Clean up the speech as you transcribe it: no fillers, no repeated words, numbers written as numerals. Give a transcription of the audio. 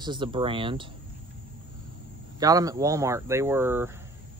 This is the brand. Got them at Walmart. They were